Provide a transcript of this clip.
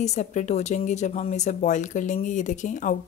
Separate हो जाएंगे जब हम इसे बॉईल कर लेंगे। ये देखें आउटर।